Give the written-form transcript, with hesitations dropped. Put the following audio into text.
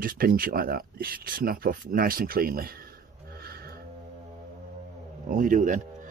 Just pinch it like that. It should snap off nice and cleanly. All you do then